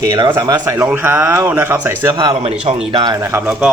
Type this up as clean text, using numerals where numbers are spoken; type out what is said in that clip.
แล้วก็สามารถใส่รองเท้านะครับ ใส่เสื้อผ้าลงมาในช่องนี้ได้นะครับ แล้วก็